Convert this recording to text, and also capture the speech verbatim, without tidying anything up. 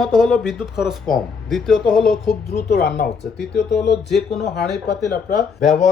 হলো বিদ্যুৎ খরচ কম, দ্বিতীয়ত হলো খুব দ্রুত রান্না হচ্ছে, তৃতীয়ত হলো যে কোনো হাঁড়ি পাতিল আপনারা ব্যবহার।